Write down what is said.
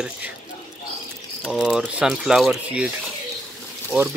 और sunflower seed और भी।